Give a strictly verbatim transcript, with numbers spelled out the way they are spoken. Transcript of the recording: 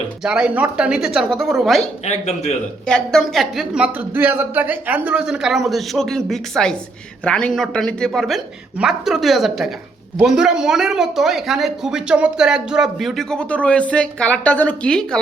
যারা এই নটটা নিতে চান, কত করবো ভাই? একদম দুই হাজার। একদম এক রেট, মাত্র দুই হাজার টাকায় অ্যান্ডালুজিয়ান কালার মধ্যে shocking big size running নটটা নিতে পারবেন মাত্র দুই হাজার টাকা। বন্ধুরা, মনের মতো এখানে খুবই চমৎকার এক জোড়া বিউটি কবুতর রয়েছে। কালারটা যেন কি? কালার।